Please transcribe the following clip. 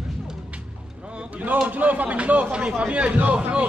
De novo, de novo, Fabinho, de novo, Fabinho, Fabinho aí, de novo, de novo.